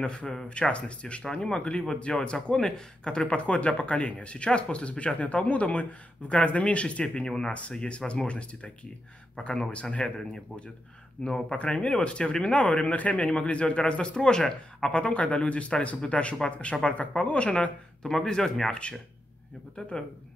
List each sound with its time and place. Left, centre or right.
0.0 s speech: left
7.2 s speech: centre
18.0 s speech: centre